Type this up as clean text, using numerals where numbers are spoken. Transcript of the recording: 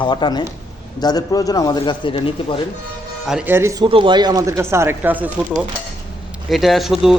হাওয়া টানে। যাদের প্রয়োজন আমাদের কাছ থেকে এটা নিতে পারেন। আর এরই ছোটো ভাই আমাদের কাছে আরেকটা আছে ছোটো, এটা শুধু।